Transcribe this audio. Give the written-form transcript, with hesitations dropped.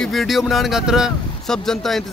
Video बनाने खातर सब जनता।